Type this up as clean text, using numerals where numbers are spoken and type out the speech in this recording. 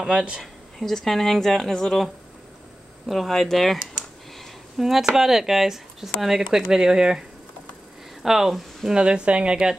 Not much. He just kind of hangs out in his little hide there. And that's about it, guys. Just want to make a quick video here. Oh, another thing, I got